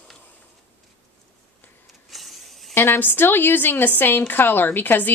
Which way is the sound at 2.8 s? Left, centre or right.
Left.